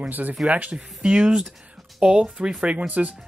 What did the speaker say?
If you actually fused all three fragrances